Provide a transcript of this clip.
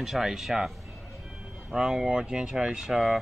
查一下，让我检查一下。